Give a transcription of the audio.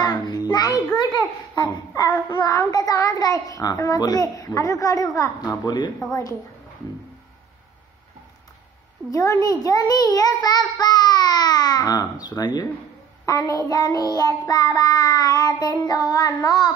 नहीं, गुड, हमको समझ गए। हाँ, बोलिए। अरे करूँगा। हाँ, बोलिए। Johnny Johnny yes papa. हाँ, सुनाइए। Johnny Johnny yes papa, no.